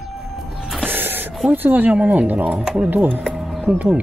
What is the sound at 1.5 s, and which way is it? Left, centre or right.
Speech, right.